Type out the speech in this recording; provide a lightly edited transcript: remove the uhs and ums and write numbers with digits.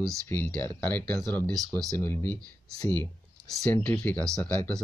Filter. Correct answer of this question will be C, centrifugus. The correct answer.